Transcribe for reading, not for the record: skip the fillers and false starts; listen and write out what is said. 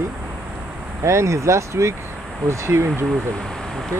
And his last week was here in Jerusalem. Okay.